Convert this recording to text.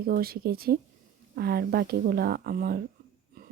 থেকেও শিখেছি, আর বাকিগুলা আমার।